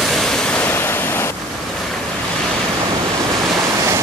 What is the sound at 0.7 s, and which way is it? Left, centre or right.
Waves, left.